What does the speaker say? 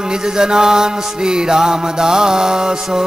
નિજ જનાન શ્રી રામદાસ.